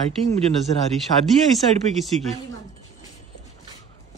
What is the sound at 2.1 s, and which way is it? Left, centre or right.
Speech, centre.